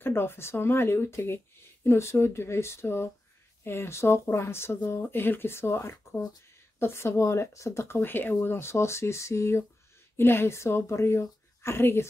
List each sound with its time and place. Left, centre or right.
0.0 s speech: left